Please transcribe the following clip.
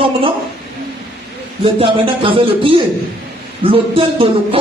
Non? Le tabernacle avait le pied. L'autel de.